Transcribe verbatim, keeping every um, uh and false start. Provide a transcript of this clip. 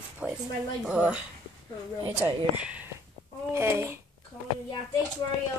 Play. My legs Uh, hurt. Hey, Tiger. Oh, Hey. Yeah, thanks, Mario.